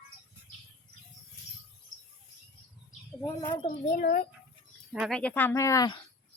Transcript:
เพชรน้อยตรงเพชรน้อย เราก็จะทำให้ว่า